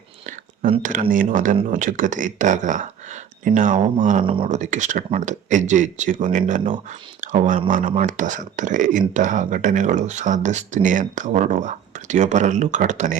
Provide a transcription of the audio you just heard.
ನಂತರ ನೀನು ಅದನ್ನು ಜಗ್ಗದೇ ಇದ್ದಾಗ ನಿನ್ನ ಅವಮಾನ ಮಾಡೋದಕ್ಕೆ ಸ್ಟಾರ್ಟ್ ಮಾಡ್ತಾರೆ. ಹೆಜ್ಜೆ ಹೆಜ್ಜೆಗೂ ನಿನ್ನನ್ನು ಅವಮಾನ ಮಾಡ್ತಾ ಸಾಕ್ತಾರೆ. ಇಂತಹ ಘಟನೆಗಳು ಸಾಧಿಸ್ತೀನಿ ಅಂತ ಹೊರಡುವ ಪ್ರತಿಯೊಬ್ಬರಲ್ಲೂ ಕಾಡ್ತಾನೆ.